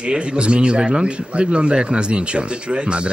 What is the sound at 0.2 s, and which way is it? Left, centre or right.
Speech, right.